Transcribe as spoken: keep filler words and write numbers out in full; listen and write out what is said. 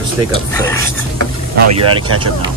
Steak up first. Oh, you're out of ketchup now.